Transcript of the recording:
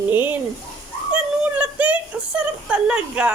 Yan o, latik. Ang sarap talaga.